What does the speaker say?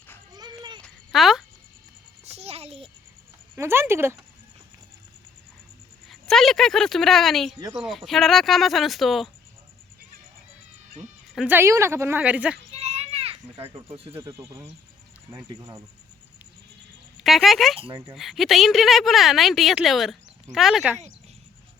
हा, मग जा ना तिकडं. चालले काय खरंच तुम्ही रागाने? येतो ना वापस. एवढा राग कामाचा नसतो. आणि जा, येऊ नका पण माघारी जा. मी काय करतो, शिजत आहे तोपर्यंत 90 घेऊन आलो. काय काय काय? 90. इथं एंट्री नाही पुन्हा 90 घेतल्यावर, कळालं का?